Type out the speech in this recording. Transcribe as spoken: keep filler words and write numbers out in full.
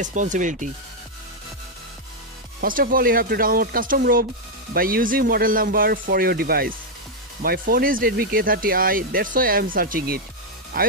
Responsibility. First of all, you have to download custom ROM by using model number for your device. My phone is Redmi K thirty i, that's why I am searching it. I